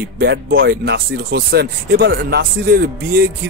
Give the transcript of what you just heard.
Bad boy Nasir Hossain. এবার নাসিরের বিয়ে ঘিরে।